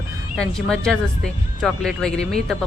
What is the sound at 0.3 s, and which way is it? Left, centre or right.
Speech, centre.